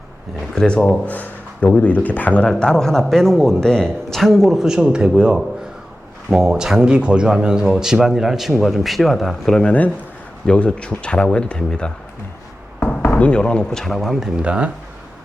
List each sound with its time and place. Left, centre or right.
0.5 s speech: centre
1.0 s speech: left
2.5 s speech: centre
9.6 s speech: left
13.1 s speech: centre
13.8 s speech: centre
14.4 s speech: centre